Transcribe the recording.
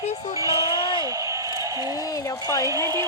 ที่สุดเลย นี่เดี๋ยวปล่อยให้พี่